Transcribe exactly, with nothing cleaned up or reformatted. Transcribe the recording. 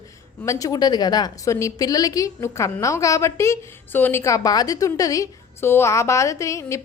మంచిగా ఉంటుంది కదా. సో నీ పిల్లలకి నువ్వు కన్నావు కాబట్టి సో నీకు ఆ బాధ్యత ఉంటుంది. సో ఆ బాధ్యతని నీ.